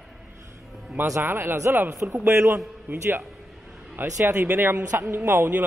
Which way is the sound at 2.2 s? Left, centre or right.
Right.